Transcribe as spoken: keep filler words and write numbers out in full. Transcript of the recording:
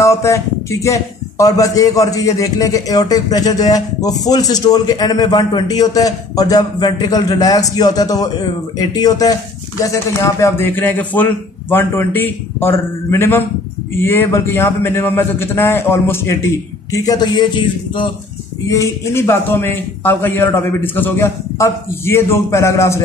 होता है, ठीक है। और बस एक और चीज़ ये देख लें कि एओर्टिक प्रेशर जो है वो फुल सिस्टोल के एंड में एक सौ बीस होता है और जब वेंट्रिकल रिलैक्स किया होता है तो वो अस्सी होता है। जैसे कि यहाँ पे आप देख रहे हैं कि फुल एक सौ बीस और मिनिमम ये, बल्कि यहाँ पे मिनिमम है तो कितना है, ऑलमोस्ट अस्सी, ठीक है। तो ये चीज़ तो ये इन्हीं बातों में आपका ये वाला टॉपिक भी डिस्कस हो गया। अब ये दो पैराग्राफ्स।